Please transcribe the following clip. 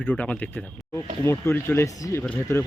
ভিডিওটা আমার দেখতে থাকুন। তো কুমোরটুলি চলে এসেছি, এবার ভেতরে।